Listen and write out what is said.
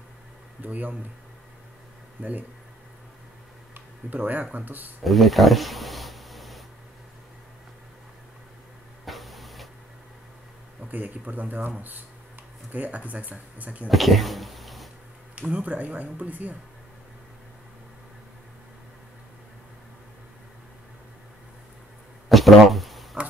Yo vi hombre. Dale. Uy, pero vea, ¿cuántos? Ahí me caes. Ok, aquí por dónde vamos. Ok, aquí está, está. Es aquí donde Aquí. Uy, no, pero hay un policía. Es para abajo. Ah,